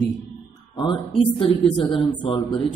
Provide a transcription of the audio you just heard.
और इस तरीके से अगर हम सॉल्व करें।